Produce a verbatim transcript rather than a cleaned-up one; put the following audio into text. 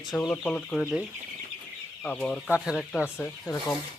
হচ্ছে উলট পালট করে দিই। আবার কাঠের একটা আছে এরকম।